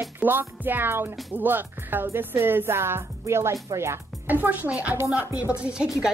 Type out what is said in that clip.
Lockdown look. So this is real life for ya. Unfortunately, I will not be able to take you guys.